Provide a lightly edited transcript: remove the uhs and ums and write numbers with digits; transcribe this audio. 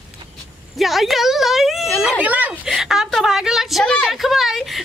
या यल्लै आप तो भाग्य लक्ष्मी देखबै।